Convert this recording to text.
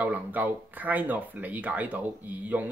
又能夠 kind of 理解到，而用。